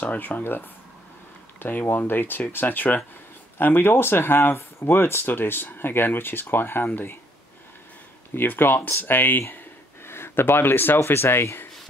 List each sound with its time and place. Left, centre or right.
0.0 s speech: left
8.4 s speech: left